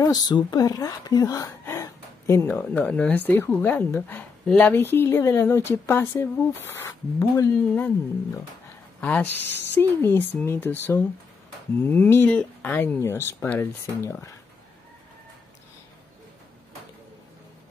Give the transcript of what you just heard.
Súper rápido. Y no estoy jugando. La vigilia de la noche pasa volando. Así mismito son 1000 años para el Señor.